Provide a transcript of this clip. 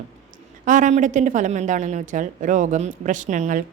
ആറാമിടത്തിന്റെ ഫലം എന്താണെന്ന് വെച്ചാൽ രോഗം, പ്രശ്നങ്ങൾ,